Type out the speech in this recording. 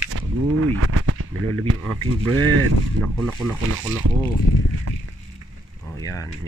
Agoy, nilalagay yung aking bread. Nako, nako, nako, nako, nako. Oh, yan.